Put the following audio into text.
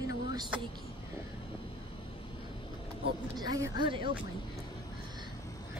In a water sticky. Oh, I heard an airplane.